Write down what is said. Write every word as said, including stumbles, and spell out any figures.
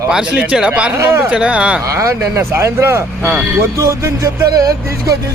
Parcel ఇచ్చాడా? Parcel పంపించాడా? ఆ. ఆ, నిన్న సాయంత్రం. ఆ. వద్దు వద్దు అని చెప్తారే, తీసుకో.